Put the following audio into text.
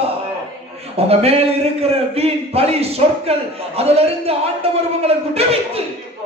உங்க மேல இருக்கிற வீண் பழி சொற்கள் அதிலிருந்து ஆண்டவர் உங்களை விடுவித்து.